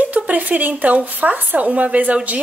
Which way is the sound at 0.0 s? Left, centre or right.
Right.